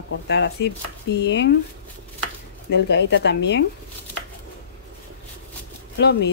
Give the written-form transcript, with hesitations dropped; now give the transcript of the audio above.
Cortar así bien delgadita también. Lo mismo.